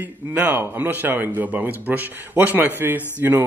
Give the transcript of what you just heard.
Now, I'm not showering though, but I'm going to wash my face, you know.